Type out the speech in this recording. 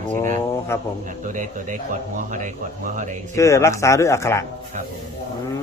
โอ้ครับผม ตัวใดตัวใดกอดหัวเขาใดกอดหัวเขาใด คือรักษาด้วยอักขระ ครับผม อื